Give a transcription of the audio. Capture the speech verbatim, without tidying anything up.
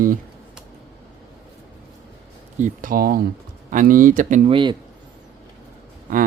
หีบทอง อันนี้จะเป็นเวท อ่า